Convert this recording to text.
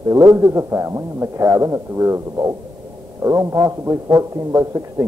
They lived as a family in the cabin at the rear of the boat, a room possibly 14 by 16.